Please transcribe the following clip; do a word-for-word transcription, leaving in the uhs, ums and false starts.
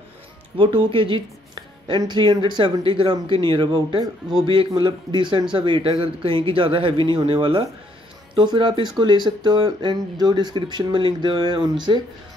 वो two K G and three hundred seventy gram के near about है। वो भी एक मतलब डिसेंट सा वेट है, अगर कहीं की ज़्यादा हैवी नहीं होने वाला, तो फिर आप इसको ले सकते हो। एंड जो डिस्क्रिप्शन में लिंक दिए हुए हैं उनसे।